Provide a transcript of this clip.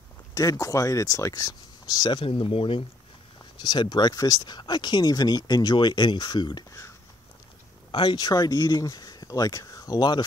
Dead quiet. It's like 7 in the morning. Just had breakfast. I can't even enjoy any food. I tried eating like a lot of